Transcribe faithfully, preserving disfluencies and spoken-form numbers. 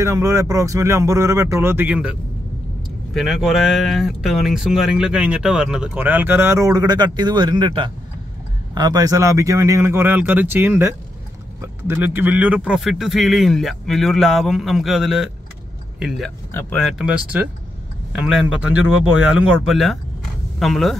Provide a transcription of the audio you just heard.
നമ്മൾ അപ്രോക്സിമേറ്റ്ലി അമ്പത് രൂപ പെട്രോൾ എത്തിക്കുന്നുണ്ട്. പിന്നെ കുറേ ടേണിങ്സും കാര്യങ്ങളൊക്കെ കഴിഞ്ഞിട്ടാണ് വരണത്. കുറേ ആൾക്കാർ ആ റോഡ് കൂടെ കട്ട് ചെയ്ത് വരുന്നുണ്ട് കേട്ടാ. ആ പൈസ ലാഭിക്കാൻ വേണ്ടി അങ്ങനെ കുറേ ആൾക്കാർ ചെയ്യുന്നുണ്ട്. ഇതിലേക്ക് വലിയൊരു പ്രോഫിറ്റ് ഫീൽ ചെയ്യുന്നില്ല, വലിയൊരു ലാഭം നമുക്ക് അതിൽ ഇല്ല. അപ്പോൾ ഏറ്റവും ബെസ്റ്റ് നമ്മൾ എൺപത്തഞ്ച് രൂപ പോയാലും കുഴപ്പമില്ല, നമ്മൾ.